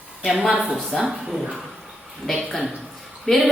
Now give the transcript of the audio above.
MR ಫುಡ್ಸಾ? Deccan ಬೇರೆ.